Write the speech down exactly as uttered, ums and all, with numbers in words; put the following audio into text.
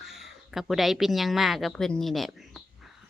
กับผู้ใดเป็นหยังมากับเพิ่นนี่แหละ.